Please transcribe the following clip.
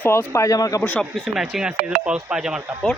False পায়জামার কাপড় সব কিছু ম্যাচিং আছে। এই যে ফলস পায়জামার কাপড়।